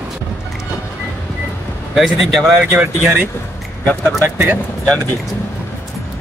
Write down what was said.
Guys ඉතින් camera එකේ වැඩ ටික හරි ගත්ත ප්‍රොඩක්ට් එක යන්න තියෙන්නේ.